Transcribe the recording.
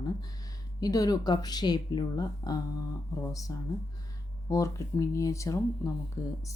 ഇതൊരു കപ്പ് ഷേപ്പിലുള്ള റോസാണ്. ഓർക്കിഡ് മിനിയേച്ചറും നമുക്ക്.